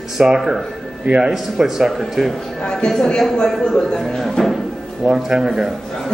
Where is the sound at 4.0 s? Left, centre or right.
Centre.